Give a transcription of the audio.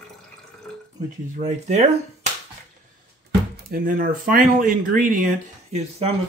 which is right there. And then our final ingredient is some of